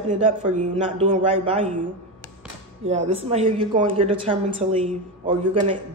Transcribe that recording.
It up for you, not doing right by you. Yeah, this is my here. You're determined to leave, or you're going to